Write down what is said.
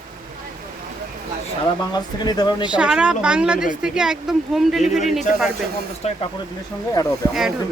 সারা বাংলাদেশ থেকে নিতে পারবেন এই সারা কালেকশনগুলো হোম ডেলিভারি বাংলাদেশ থেকে একদম হোম ডেলিভারি নিতে পারবেন। 150 টাকা কাপড়ের বিলের সঙ্গে অ্যাড হবে। আমরা অ্যাড হবে।